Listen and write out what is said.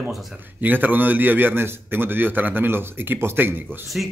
Hacer. Y en esta reunión del día viernes, tengo entendido, estarán también los equipos técnicos. Sí.